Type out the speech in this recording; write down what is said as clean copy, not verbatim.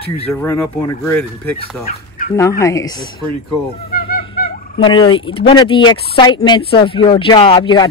That run up on a grid and pick stuff. Nice. That's pretty cool. One of the excitements of your job, you got